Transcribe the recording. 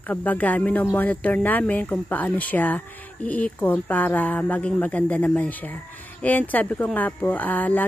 Kumbaga, minomonitor namin kung paano siya iikon para maging maganda naman siya. And sabi ko nga po,